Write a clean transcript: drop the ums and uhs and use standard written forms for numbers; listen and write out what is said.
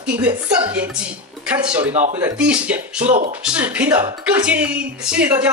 订阅3连击，开启小铃铛会在第一时间收到我视频的更新。谢谢大家。